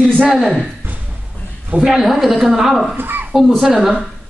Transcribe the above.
زلزالا. وفعلا هكذا كان العرب. أم سلمة.